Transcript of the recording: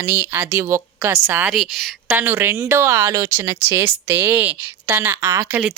అది ఒక్కసారి తను రెండో ఆలోచన చేస్తే తన ఆకలి.